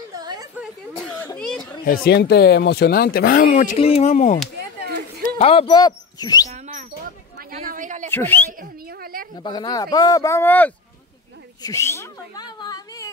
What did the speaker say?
Se siente emocionante. Vamos, chiquilín, vamos. Vamos, Pop. Mañana va a ir a la escuela, ese niño es alérgico. No pasa nada. Pop, vamos. Vamos, amigo.